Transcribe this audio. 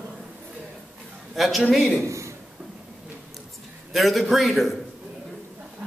At your meeting. They're the greeter.